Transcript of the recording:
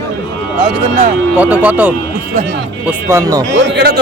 তাও দিবেন না। কত কত? 55।